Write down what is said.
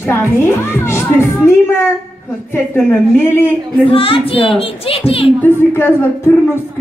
Ми ще снима хорцето на Мили на Златица. Песента се казва Търновска.